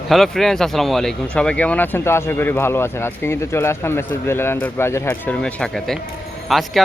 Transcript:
Hello friends, আসসালামু আলাইকুম। সবাই কেমন আছেন? তো আশা করি ভালো আছেন। আজকে কিন্তু চলে আসলাম মেসেজ বেলাল এন্টারপ্রাইজের হেড শোরুমের শাখাতে। আজকে।